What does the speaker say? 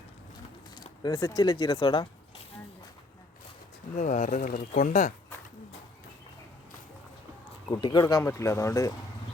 സെറ്റില്ലേ ചീര സോഡ? എന്താ വേറെ കളർ കൊണ്ടാ? കുട്ടിക്ക് കൊടുക്കാൻ പറ്റില്ല, അതുകൊണ്ട്.